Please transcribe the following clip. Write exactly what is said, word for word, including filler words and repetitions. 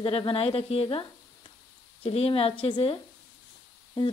तरह बनाए रखिएगा। चलिए मैं अच्छे से इन।